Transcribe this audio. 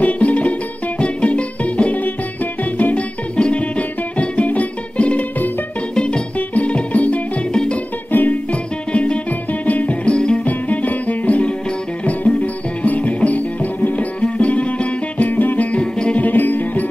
(no speech)